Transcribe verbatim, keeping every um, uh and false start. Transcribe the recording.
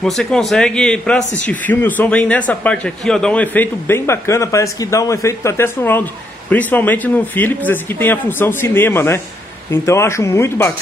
Você consegue, para assistir filme, o som vem nessa parte aqui, ó, dá um efeito bem bacana, parece que dá um efeito até surround, principalmente no Philips, esse aqui tem a função cinema, né? Então acho muito bacana.